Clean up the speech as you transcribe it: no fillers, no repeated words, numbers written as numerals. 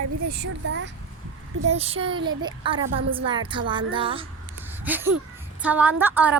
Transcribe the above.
Bir de şurada bir de şöyle bir arabamız var tavanda. Tavanda araba.